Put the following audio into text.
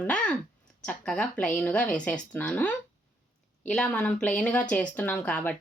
చక్కగా ప్లెయిన్గా వేసేస్తున్నాను. ఇలా మనం ప్లెయిన్గా చేస్తున్నాం కాబట్టి.